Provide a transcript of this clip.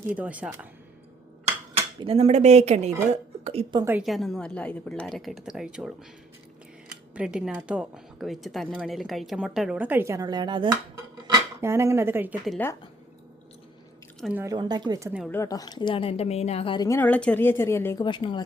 ഈ ദോശ. പിന്നെ നമ്മുടെ ബേക്കൺ, ഇത് ഇപ്പം കഴിക്കാനൊന്നുമല്ല, ഇത് പിള്ളേരൊക്കെ എടുത്ത് കഴിച്ചോളും. ബ്രെഡിനകത്തോ ഒക്കെ വെച്ച് തന്നെ വേണേലും കഴിക്കാം. മുട്ടയുടെ കൂടെ കഴിക്കാനുള്ളതാണ് അത്. ഞാനങ്ങനെ അത് കഴിക്കത്തില്ല, എന്നാലും ഉണ്ടാക്കി വെച്ചെന്നേ ഉള്ളൂ കേട്ടോ. ഇതാണ് എന്റെ മെയിൻ ആഹാരം. ഇങ്ങനെയുള്ള ചെറിയ ചെറിയ ലഘുഭക്ഷണങ്ങളൊക്കെ.